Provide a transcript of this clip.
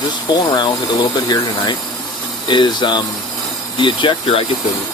Just fooling around with it a little bit here tonight, is the ejector. I get the